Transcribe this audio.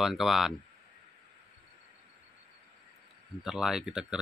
Kawan-kawan. Bentar lagi kita.